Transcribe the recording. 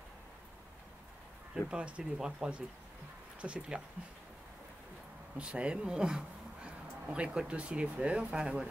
J'aime pas rester les bras croisés, ça c'est clair. On sème, on récolte aussi les fleurs, enfin voilà.